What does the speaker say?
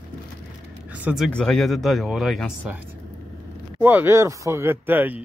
Ixṣṣa ad zggzeɣ ɣayad ad ɣur ɣikan ṣṣaḥt. Wa ɣir ffeɣ ɣ.